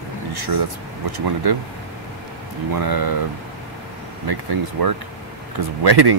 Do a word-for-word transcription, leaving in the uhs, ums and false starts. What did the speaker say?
Are you sure that's what you want to do? You want to make things work? Because waiting.